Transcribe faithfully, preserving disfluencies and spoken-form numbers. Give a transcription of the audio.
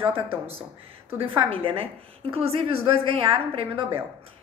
Thomson. Tudo em família, né? Inclusive, os dois ganharam o prêmio Nobel.